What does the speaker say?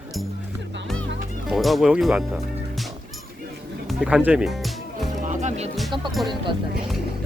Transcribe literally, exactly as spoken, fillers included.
어, 아, 뭐 여기 많다. 이 간재미. 마감이야. 눈 깜빡거리는 것 같다.